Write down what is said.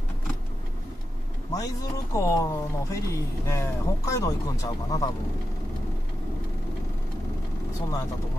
舞鶴港のフェリーね、北海道行くんちゃうかな、多分。そんなんやったと思